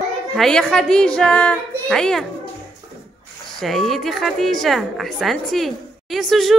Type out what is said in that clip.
هيا خديجة، هيا. جيد يا خديجة، أحسنتي. هيا سجود.